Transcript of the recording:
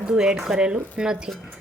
આદું એડ કરેલું નથી.